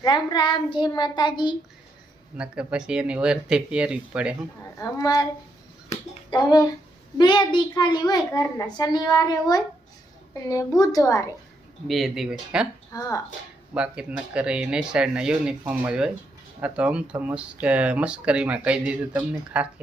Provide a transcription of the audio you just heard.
રામ રામ, જય માતાજી. નકર પછી એની વર્ધી પહેરવી પડે હું. અમારે હવે 2 દી ખાલી હોય ઘરના, શનિવારે હોય અને બુધવારે. 2 દિવસ. હા. હા. બાકી નકર એ નિશાળના યુનિફોર્મ જ હોય. આ તો આમ તો મસ્કરીમાં કહી દીધું તમને ખાખી.